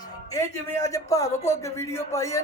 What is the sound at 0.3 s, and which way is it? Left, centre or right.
A man's voice, centre.